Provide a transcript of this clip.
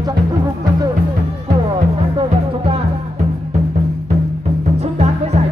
Trong thư hùng tham dự của các đô vật chúng ta xứng đáng với giải.